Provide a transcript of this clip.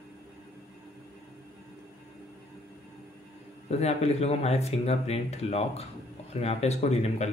तो यहाँ पे लिख लूँगा my fingerprint lock और यहाँ पे इसको रीनेम कर।